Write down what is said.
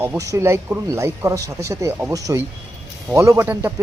অবশ্যই লাইক করুন। লাইক করার সাথে সাথে অবশ্যই ফলো বাটনটা।